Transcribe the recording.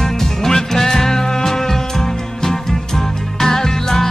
With hair as light.